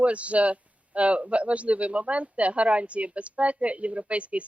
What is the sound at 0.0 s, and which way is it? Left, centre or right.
Speech, right.